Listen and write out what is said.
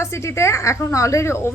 সিটিতে এখন অলরেডি।